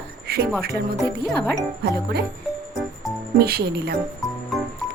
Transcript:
সেই মশলার মধ্যে দিয়ে আবার ভালো করে মিশিয়ে নিলাম।